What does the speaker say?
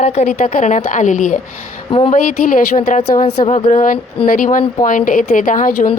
करिता करण्यात आलेली आहे. मुंबई येथील यशवंतराव चव्हाण सभागृह, नरिमन पॉईंट येथे 10 जून.